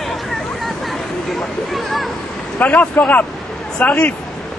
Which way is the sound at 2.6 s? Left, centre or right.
Left.